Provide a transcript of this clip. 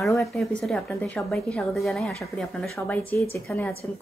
আরও একটা এপিসোডে আপনাদের সবাইকে স্বাগত জানাই। আশা করি আপনারা সবাই যে যেখানে আছেন।